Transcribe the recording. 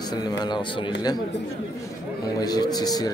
وسلم على رسول الله. الله يجيب التيسير.